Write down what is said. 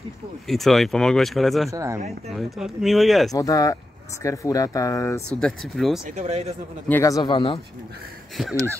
I co, i pomogłeś koledze? Strzelałem. No i to miły jest. Woda z Carrefoura, ta Sudety Plus. Ej, dobra, ja idę znowu na Niegazowana. Idź.